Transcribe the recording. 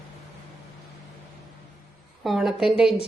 ഓണത്തിന്റെ.